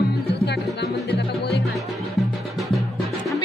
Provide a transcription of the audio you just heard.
उद्घाटन था मंदिर का, तो वो देखना है। हम।